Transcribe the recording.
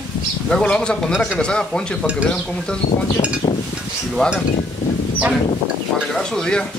Luego lo vamos a poner a que les haga ponche para que vean cómo está su ponche y lo hagan. Para alegrar su día.